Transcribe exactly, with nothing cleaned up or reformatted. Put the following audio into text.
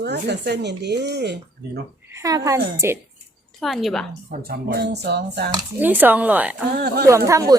ก็เส้นนี่ดี ดีเนาะ ห้าพันเจ็ดทอนอยู่บ่ ค่อนสามร้อย หนึ่งสองสามสี่ มีสองร้อยรวมทำบุญ